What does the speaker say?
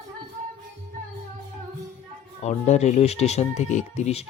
Andal railway station থেকে 31।